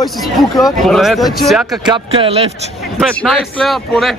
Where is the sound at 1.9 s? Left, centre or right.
Right.